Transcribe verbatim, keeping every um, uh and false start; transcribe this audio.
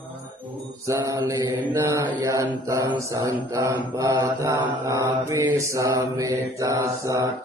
กุสเลนะยันตังสันตังปะทังอภิสเมตาสัก